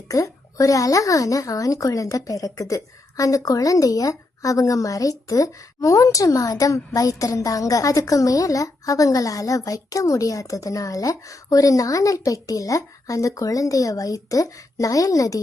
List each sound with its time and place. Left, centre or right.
0.1 s a woman's voice: left